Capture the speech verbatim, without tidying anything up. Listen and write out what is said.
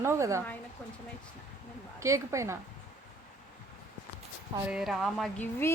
అన్నావు కదా. ఆయన కొంచెమే ఇచ్చిన నేను బాగా. కేక్ పైన. అరే రామా, గివ్వి.